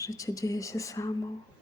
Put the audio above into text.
Życie dzieje się samo.